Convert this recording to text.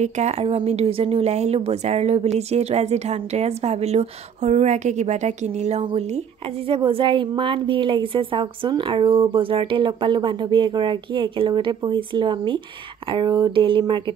আৰু আমি দুয়োজনী ওলাই আহিলোঁ বজাৰলৈ বুলি, যিহেতু আজি ধনতেৰাছ, ভাবিলোঁ সৰু সুৰাকৈ কিবা এটা কিনি লওঁ বুলি। আজি যে বজাৰ ইমান ভিৰ লাগিছে চাওকচোন। আৰু বজাৰতে লগ পালোঁ বান্ধৱী এগৰাকী, একেলগতে পঢ়িছিলোঁ আমি আৰু ডেইলি মাৰ্কেট।